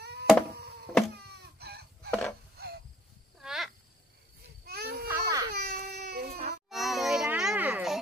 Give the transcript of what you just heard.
Hả? Khóc à? Khóc. Lời đã.